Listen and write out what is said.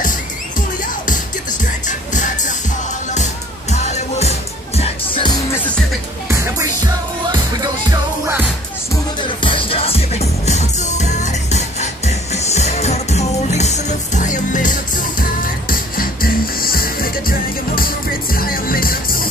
Julio, get the stretch. Right to Harlem, Hollywood, Jackson, Mississippi. And we show up, we gon' show out. Smoother than a fresh drop skipping. I'm too hot. Call the police and the fireman. I'm too hot. Make a dragon wanna retire, man. I'm too